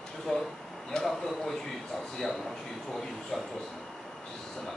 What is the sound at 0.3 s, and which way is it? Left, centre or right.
Speech, centre.